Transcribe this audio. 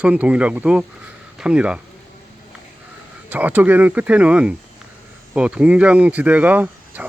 천동이라고도 합니다. 저쪽에는 끝에는 동장지대가.